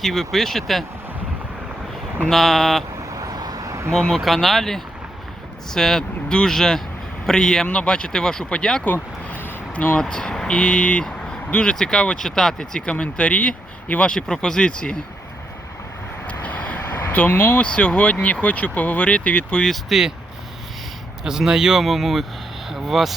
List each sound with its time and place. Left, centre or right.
0.0 s speech: centre
2.3 s speech: centre
3.7 s vehicle: right
3.9 s speech: centre
4.2 s speech: centre
8.8 s vehicle: left
10.0 s speech: centre
14.1 s speech: centre
16.2 s vehicle: left
17.6 s speech: left
19.9 s speech: centre
21.2 s speech: centre